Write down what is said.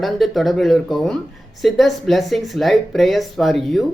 தொடர்ந்து தொடர்பில் இருக்கவும். Siddhars blessings live prayers for you.